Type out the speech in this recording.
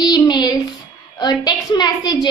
Emails, text messages.